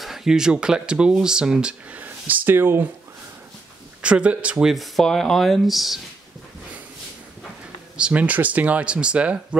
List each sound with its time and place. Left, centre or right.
0.0 s speech: centre
2.0 s speech: right
4.0 s speech: centre
8.0 s speech: centre